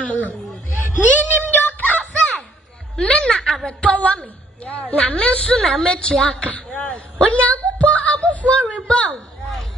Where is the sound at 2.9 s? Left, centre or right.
Centre.